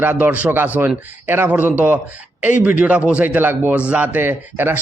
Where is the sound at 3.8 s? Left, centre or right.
Right.